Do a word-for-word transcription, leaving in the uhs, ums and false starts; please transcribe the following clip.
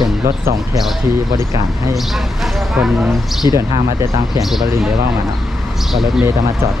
เป็นรถสองแถวที่บริการให้ คนที่เดินทางมาแต่ต่างแขวงที่บรินได้ว่ามาเนาะ ก็รถเมล์จะมาจอด